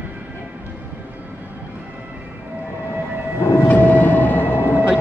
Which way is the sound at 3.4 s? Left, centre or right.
Left.